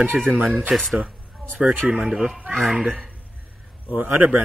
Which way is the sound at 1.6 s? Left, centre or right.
Centre.